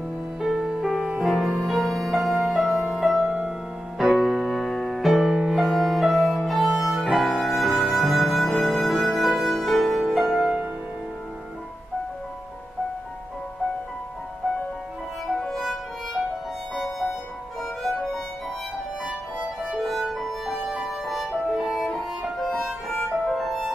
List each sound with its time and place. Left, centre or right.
0.4 s music: centre
3.3 s music: centre
4.0 s music: centre
15.3 s music: centre
19.6 s music: centre
22.8 s music: centre